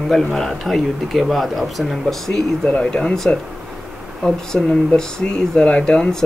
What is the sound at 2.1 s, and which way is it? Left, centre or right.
Speech, centre.